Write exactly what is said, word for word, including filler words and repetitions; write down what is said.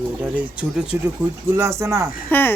এটার এই ছোট ছোট খুঁটগুলো আছে না, হ্যাঁ।